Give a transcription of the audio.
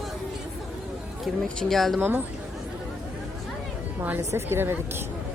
Girmek için geldim ama maalesef giremedik.